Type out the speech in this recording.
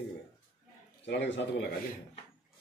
चलाने के साथ में लगा दे।